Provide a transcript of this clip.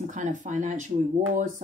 Some kind of financial reward,